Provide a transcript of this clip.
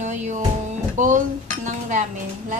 Yung bowl ng ramen.